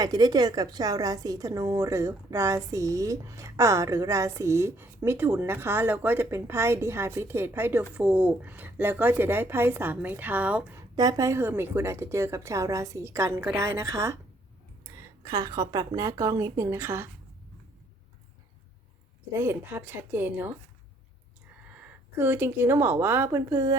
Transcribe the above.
อาจจะได้เจอกับชาวราศีธนูหรือราศีมิถุนนะคะ แล้วก็จะเป็นไพ่ The High Priestess ไพ่ The Fool แล้วก็จะได้ไพ่สามไม้เท้า ได้ไพ่ Hermit คุณอาจจะเจอกับชาวราศีกันย์ก็ได้นะคะ ค่ะ ขอปรับหน้ากล้องนิดนึงนะคะ จะได้เห็นภาพชัดเจนเนาะ คือจริงๆต้องบอกว่าเพื่อนๆ